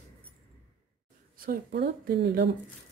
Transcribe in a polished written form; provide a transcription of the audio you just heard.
so ఇప్పుడు దీన్ని ఇలా